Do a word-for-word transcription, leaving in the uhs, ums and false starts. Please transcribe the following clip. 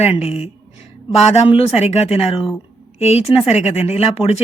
అండి. బాదాంలు సరిగ్గా తినరు, ఏ ఇచ్చినా సరిగ్గా తినరు. ఇలా పొడి.